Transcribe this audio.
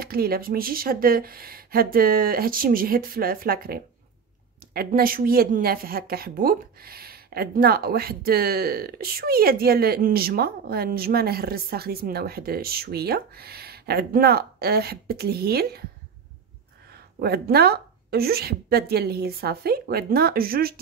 قليله باش ما يجيش هادشي مجهد في la crème. عندنا شوية د النافع هكا حبوب، عندنا واحد شوية ديال النجمة، النجمة أنا هرستها خديت منها واحد شوية. عندنا حبه الهيل، وعندنا جوج حبات ديال الهيل صافي، وعندنا جوج.